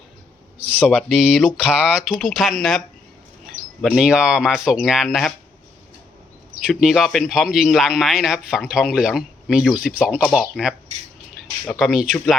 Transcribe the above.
สวัสดีลูกค้าทุกๆท่านนะครับ วันนี้ก็มาส่งงานนะครับ ชุดนี้ก็เป็นพร้อมยิงรางไม้นะครับ ฝังทองเหลืองมีอยู่ 12 กระบอกนะครับ แล้วก็มีชุดราง